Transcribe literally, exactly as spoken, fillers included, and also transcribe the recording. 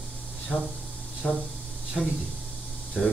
샵, 샵, 샵이지. 자, 여기.